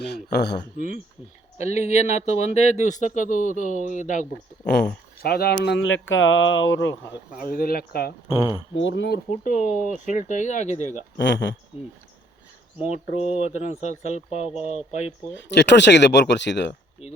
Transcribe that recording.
ಹಾಂ ಹಾಂ ಅಲ್ಲಿಗೆ ಏನಾಯ್ತು, ಒಂದೇ ದಿವ್ಸಕ್ಕೆ ಅದು ಇದಾಗ್ಬಿಡ್ತು. ಸಾಧಾರಣ ನನ್ನ ಲೆಕ್ಕ ಅವರು ಇದು ಲೆಕ್ಕ 300 ಫುಟು ಸಿಲ್ಟ್ ಆಗಿದೆ ಈಗ. ಹ್ಞೂ ಹ್ಞೂ ಮೋಟ್ರು ಅದನ್ನ ಸ್ವಲ್ಪ ಸ್ವಲ್ಪ ಪೈಪು. ಎಷ್ಟು ವರ್ಷ ಆಗಿದೆ ಬೋರ್ ಕೊರ್ಸಿದ್ದು? ಇದು.